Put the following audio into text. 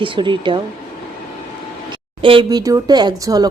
খিচুড়িটাও। এই ভিডিওটা এক ঝলক।